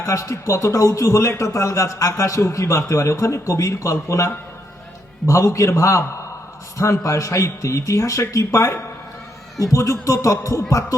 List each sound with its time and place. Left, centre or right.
0.0 s a man's voice: left